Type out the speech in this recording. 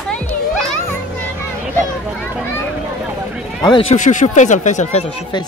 عمل شوف شوف شوف فيصل فيصل فيصل، شوف فيصل.